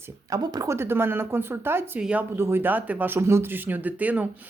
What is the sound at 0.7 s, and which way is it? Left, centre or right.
Speech, right.